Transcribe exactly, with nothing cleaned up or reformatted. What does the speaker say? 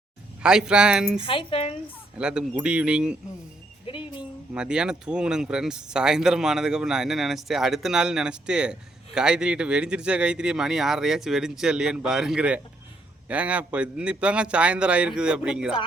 Hi friends. Hi friends. எல்லாத்துக்கும் good evening. Good evening. மதியானம் தூங்கணுங்க friends. சாயந்தரம் ஆனதுக்கப்புறம் நான் என்ன நினச்சிட்டு, அடுத்த நாள் நினச்சிட்டு காயத்ரி கிட்ட வெடிஞ்சிருச்சா காயத்ரி, மணி ஆறரையாச்சும் வெடிஞ்சா இல்லையான்னு பாருங்கிறேன். ஏங்க இப்போ இந்த இப்போதாங்க சாயந்தரம் ஆயிருக்குது அப்படிங்கிறா.